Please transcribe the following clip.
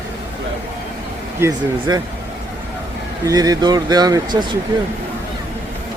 Gezimize ileri doğru devam edeceğiz çünkü.